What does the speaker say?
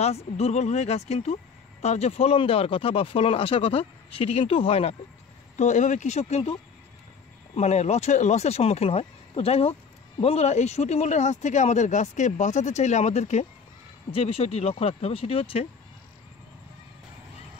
গাছ দুর্বল হয়ে গাছ কিন্তু তার যে ফলন দেওয়ার কথা বা ফলন আসার কথা সেটি কিন্তু হয় না। তো এভাবে কৃষক কিন্তু মানে লসের সম্মুখীন হয়। তো যাই হোক বন্ধুরা, এই শুঁটি মোল্ডের হাত থেকে আমাদের গাছকে বাঁচাতে চাইলে আমাদেরকে যে বিষয়টি লক্ষ্য রাখতে হবে সেটি হচ্ছে।